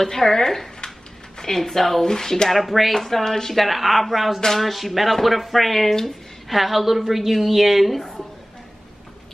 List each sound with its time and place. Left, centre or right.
0.0 s speech: centre
2.5 s a woman's voice: centre
3.5 s a woman's voice: centre